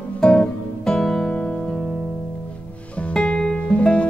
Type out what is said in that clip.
(no speech)